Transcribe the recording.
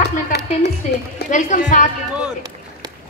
Department of Chemistry. Welcome, sir.